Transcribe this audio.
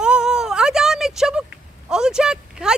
Oo, hadi Ahmet çabuk. Olacak. Hadi.